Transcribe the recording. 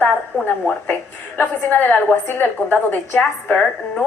Una muerte. La oficina del alguacil del condado de Jasper no